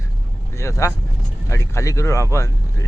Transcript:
म्हणजे कसा गाडी खाली करू आपण.